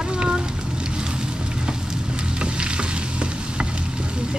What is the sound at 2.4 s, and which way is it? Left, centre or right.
Stir, right.